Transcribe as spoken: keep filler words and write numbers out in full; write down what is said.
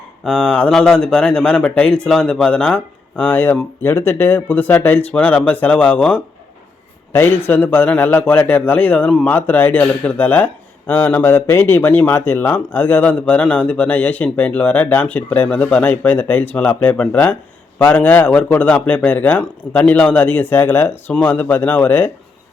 அதனால தான் வந்து பார்த்தீங்கன்னா இந்த மாதிரி நம்ம டைல்ஸ்லாம் வந்து பார்த்தீங்கன்னா இதை எடுத்துகிட்டு புதுசாக டைல்ஸ் போனால் ரொம்ப செலவாகும். டைல்ஸ் வந்து பார்த்தீங்கன்னா நல்லா குவாலிட்டியாக இருந்தாலும் இதை வந்து நம்ம மாற்றுற ஐடியாவில் இருக்கிறதால நம்ம அதை பெயிண்டிங் பண்ணி மாற்றிடலாம். அதுக்காக தான் வந்து பார்த்தீங்கன்னா நான் வந்து பார்த்தீங்கன்னா ஏஷியன் பெயிண்டில் வர dam sheet primer வந்து பார்த்தீங்கன்னா இப்போ இந்த டைல்ஸ் மேலே அப்ளை பண்ணுறேன். பாருங்கள், ஒரு கோடு தான் அப்ளை பண்ணியிருக்கேன். தண்ணிலாம் வந்து அதிகம் சேர்க்கலை. சும்மா வந்து பார்த்தீங்கன்னா ஒரு.